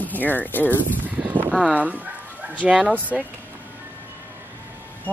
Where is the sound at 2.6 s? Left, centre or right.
Centre.